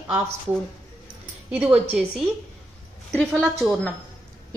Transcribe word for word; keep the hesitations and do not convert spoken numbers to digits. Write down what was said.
Half spoon. ఇది వచ్చేసి త్రిఫల చూర్ణం.